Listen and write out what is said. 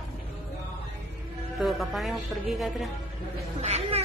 Tuh, kapalnya mau pergi, Katra. Mana?